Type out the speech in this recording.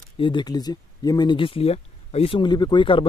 ये देख लीजिए, ये मैंने घिस लिया। इस उंगली पे कोई कार्बन।